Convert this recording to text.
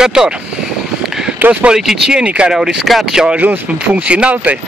Toți politicienii care au riscat și au ajuns în funcții înalte.